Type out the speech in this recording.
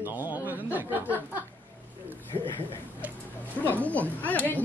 너무 된다니까. 술안 먹으면 아예.